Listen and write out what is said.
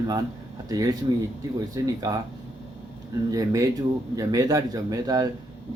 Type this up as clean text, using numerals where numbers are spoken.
하여튼 열심히 뛰고 있으니까 이제 매주 이제 매달이죠. 매달.